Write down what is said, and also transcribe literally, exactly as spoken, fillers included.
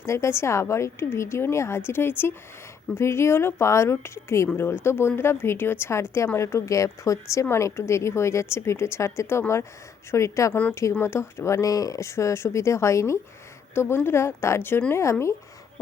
আপনাদের কাছে আবার একটি ভিডিও নিয়ে হাজির হয়েছি। ভিডিও হলো পাউরুটির ক্রিম রোল। তো বন্ধুরা, ভিডিও ছাড়তে আমার একটু গ্যাপ হচ্ছে, মানে একটু দেরি হয়ে যাচ্ছে ভিডিও ছাড়তে। তো আমার শরীরটা এখনও ঠিকমতো মানে সুবিধে হয়নি। তো বন্ধুরা, তার জন্যে আমি।